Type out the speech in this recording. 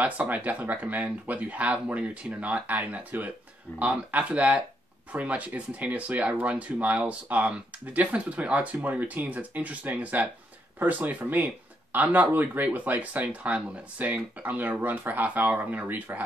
That's something I definitely recommend, whether you have morning routine or not, adding that to it. After that, pretty much instantaneously, I run 2 miles. The difference between our two morning routines that's interesting is that, personally for me, I'm not really great with like setting time limits, saying I'm going to run for a half hour, I'm going to read for a half